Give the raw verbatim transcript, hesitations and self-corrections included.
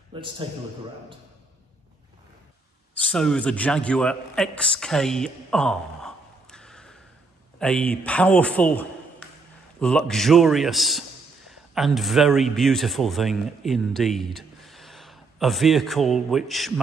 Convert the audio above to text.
Let's take a look around. So the Jaguar X K R, a powerful, luxurious and very beautiful thing indeed. A vehicle which